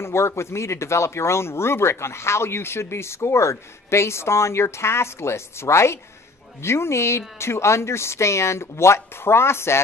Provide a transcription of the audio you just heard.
Work with me to develop your own rubric on how you should be scored based on your task lists, right? You need to understand what process.